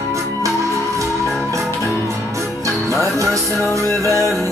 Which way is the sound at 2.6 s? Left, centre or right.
Right.